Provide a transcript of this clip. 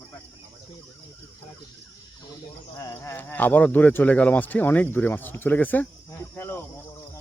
আবারও দূরে চলে গেল মাছটি, অনেক দূরে মাছটি চলে গেছে।